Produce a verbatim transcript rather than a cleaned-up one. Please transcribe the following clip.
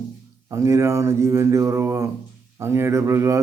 അങ്ങിലാണ് ജീവന്റെ ഉറവ. അങ്ങയുടെ പ്രകാശ.